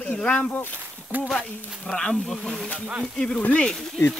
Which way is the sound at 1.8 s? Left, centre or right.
Centre.